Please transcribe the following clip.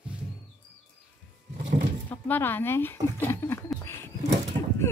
똑바로 안 해.